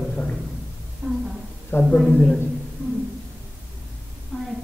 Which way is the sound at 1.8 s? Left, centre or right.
Centre.